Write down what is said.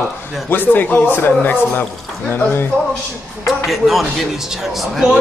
What's taking you to that next level? You know what I mean? Getting on and getting these checks, man.